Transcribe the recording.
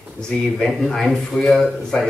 Sie wenden ein, früher sei